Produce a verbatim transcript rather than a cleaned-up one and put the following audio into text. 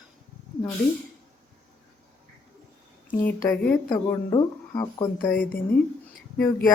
ನೋಡಿ, ನೀಟಾಗಿ ತಗೊಂಡು ಹಾಕ್ಕೊತಾ ಇದ್ದೀನಿ. ನೀವು.